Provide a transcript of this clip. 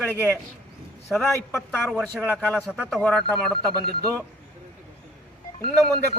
ಗಳಿಗೆ ಸದಾ 26 ವರ್ಷಗಳ ಕಾಲ ಸತತ ಹೋರಾಟ ಮಾಡುತ್ತಾ ಬಂದಿದ್ದು, ಇನ್ನು ಮುಂದೆ.